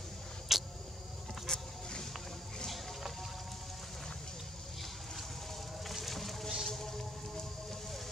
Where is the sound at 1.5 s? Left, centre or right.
Left.